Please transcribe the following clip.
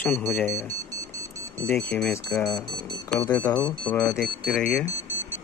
हो जाएगा। देखिए मैं इसका कर देता हूँ, थोड़ा देखते रहिए।